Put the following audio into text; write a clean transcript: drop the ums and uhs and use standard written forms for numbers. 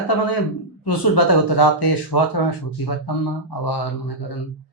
তার মানে প্রচুর ব্যথা করতো, রাতে শোয়াতে শুতে পারতাম না। আবার মনে করেন।